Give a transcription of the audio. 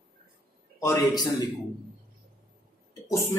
और रिएक्शन लिखूं तो उसमें।